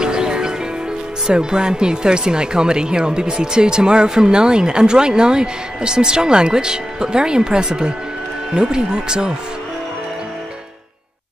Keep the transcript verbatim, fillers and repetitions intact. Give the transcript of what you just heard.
So, brand new Thursday night comedy here on B B C Two tomorrow from nine. And right now, there's some strong language, but very impressively, nobody walks off.